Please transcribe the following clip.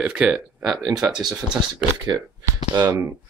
Of kit. In fact, it's a fantastic bit of kit.